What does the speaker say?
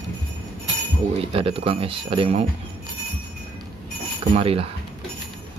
Wih, ada tukang es, ada yang mau? Kemarilah.